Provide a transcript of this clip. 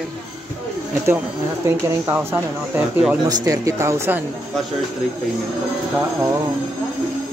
Ito, 29,000, ano? 30, almost 30,000. Cash or straight payment po. Oo.